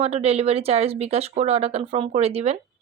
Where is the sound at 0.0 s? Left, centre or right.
Right.